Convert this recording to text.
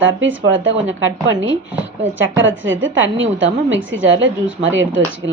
தர்பீஸ் பழத்தை கொஞ்சம் கட் பண்ணி கொஞ்சம் சர்க்கரை சேர்த்து தண்ணி ஊற்றாமல் மிக்ஸி ஜாரில் ஜூஸ் மாதிரி எடுத்து வச்சுக்கலாம்.